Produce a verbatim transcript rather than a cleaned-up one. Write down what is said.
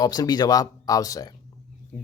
Option B જવાબ આવશે.